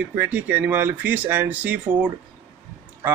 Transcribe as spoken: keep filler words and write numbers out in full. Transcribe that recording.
Aquatic animal, fish and sea food.